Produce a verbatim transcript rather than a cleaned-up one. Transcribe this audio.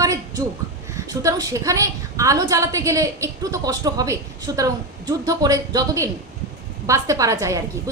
যুগ, সুতরাং সেখানে আলো জ্বালাতে গেলে একটু তো কষ্ট হবে। সুতরাং যুদ্ধ করে যতদিন বাঁচতে পারা যায় আর কি।